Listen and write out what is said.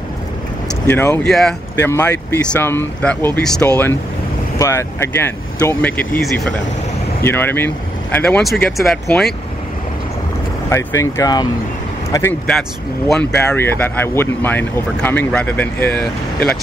You know, yeah, there might be some that will be stolen, but again, don't make it easy for them. You know what I mean? And then once we get to that point, I think that's one barrier that I wouldn't mind overcoming rather than electricity.